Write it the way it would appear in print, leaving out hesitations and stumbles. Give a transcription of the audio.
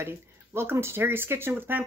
Welcome to Terri's Kitchen with Pam.